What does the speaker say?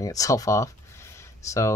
Itself off. So.